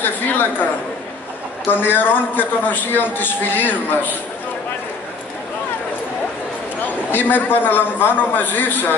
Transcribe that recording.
Και φύλακα των ιερών και των οσίων της φυλής μας. Είμαι, επαναλαμβάνω μαζί σας.